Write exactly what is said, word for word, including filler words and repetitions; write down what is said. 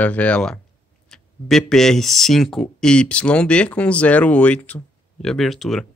A vela B P R cinco Y D com zero vírgula oito de abertura.